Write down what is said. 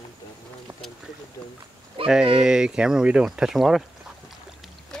Hey, Cameron, what are you doing? Touching water?